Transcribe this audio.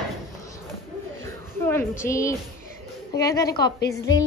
OMG। Guys, मैंने copies ले।